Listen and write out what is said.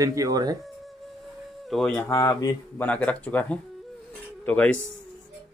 की ओर है, तो यहाँ अभी बना के रख चुका है। तो गाइस।